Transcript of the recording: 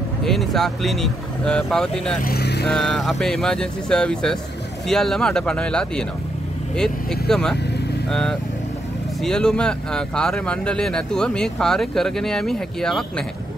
ඒ නිසා ක්ලිනික් පවතින අපේ එමර්ජන්සි සර්විසස් සියල්ලම අඩපණ වෙලා තියෙනවා. ඒත් එක්කම සියලුම කාර්ය මණ්ඩලය නැතුව මේ කාර්ය කරගෙන යාමේ හැකියාවක් නැහැ.